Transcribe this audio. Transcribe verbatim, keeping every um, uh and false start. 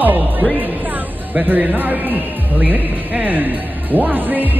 Greens Veterinary Clinic and One Snake.